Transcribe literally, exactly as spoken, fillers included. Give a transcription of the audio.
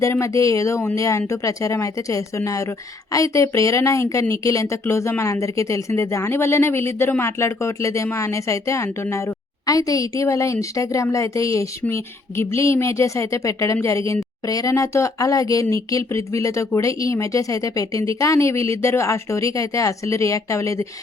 ఇద్దరి మధ్య ఏదో ఉంది అంటూ ప్రచారం అయితే చేస్తున్నారు. అయితే ప్రేరణ ఇంకా నిఖిల్ ఎంత క్లోజో మనందరికీ తెలిసిందే. దానివల్లనే వీళ్ళిద్దరూ మాట్లాడుకోవట్లేదేమో అనేసి అయితే అంటున్నారు. అయితే ఇటీవల ఇన్స్టాగ్రామ్లో అయితే యష్మి గిబ్లీ ఇమేజెస్ అయితే పెట్టడం జరిగింది. ప్రేరణతో అలాగే నిఖిల్ పృథ్వీలతో కూడా ఈ ఇమేజెస్ అయితే పెట్టింది. కానీ వీళ్ళిద్దరూ ఆ స్టోరీకి అయితే అసలు రియాక్ట్ అవ్వలేదు.